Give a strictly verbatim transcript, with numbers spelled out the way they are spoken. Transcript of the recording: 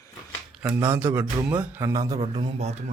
രണ്ടാമത്തെ ബെഡ്റൂം, രണ്ടാമത്തെ ബെഡ്റൂമും ബാത്റൂമും.